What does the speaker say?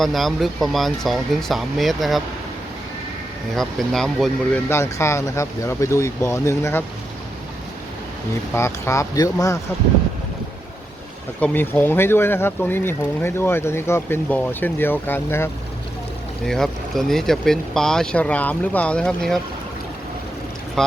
น้ำลึกประมาณ 2-3 เมตรนะครับ นี่ครับเป็นน้ำวนบริเวณด้านข้างนะครับ เดี๋ยวเราไปดูอีกบ่อหนึ่งนะครับ มีปลาคราฟเยอะมากครับ แล้วก็มีหงส์ให้ด้วยนะครับ ตรงนี้มีหงส์ให้ด้วย ตัวนี้ก็เป็นบ่อเช่นเดียวกันนะครับ นี่ครับ ตัวนี้จะเป็นปลาฉลามหรือเปล่านะครับนี่ครับ